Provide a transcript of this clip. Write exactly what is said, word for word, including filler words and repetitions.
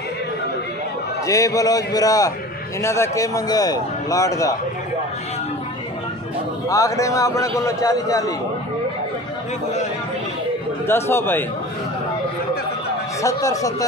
जे Bloch बिरा इन्हां दा के मंगया है लाट दा? आखड़े में अपने कोलों चाली चाली दसो भाई, सत्तर सत्तर।